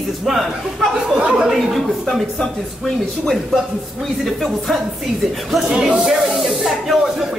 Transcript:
Rhyme. How we supposed to believe you could stomach something screaming? You wouldn't fucking squeeze it if it was hunting season. Plus you didn't bury it in your backyard, so.